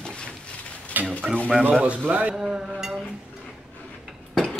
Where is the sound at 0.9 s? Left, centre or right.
Right.